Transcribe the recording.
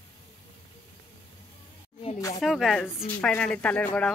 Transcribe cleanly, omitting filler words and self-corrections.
So guys, finally তালের বড়া।